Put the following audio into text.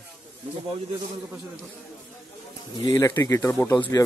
मेरे को बाबूजी दे दो, मेरे को पैसे दे दो। ये electric heater bottles भी।